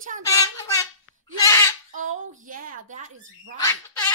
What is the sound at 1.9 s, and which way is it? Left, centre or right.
A woman's voice, centre.